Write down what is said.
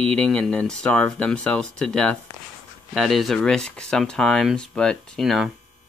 Eating and then starve themselves to death. That is a risk sometimes, but you know.